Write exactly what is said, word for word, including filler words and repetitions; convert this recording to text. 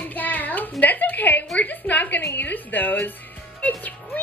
That's okay. We're just not gonna use those. It's